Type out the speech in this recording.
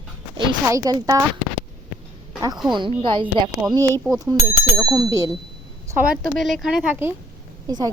এই সাইকেলটা এখন গাইজ দেখো, আমি এই প্রথম দেখছি এরকম বেল। সবার তো বেল এখানে থাকে। এই সাইকেল।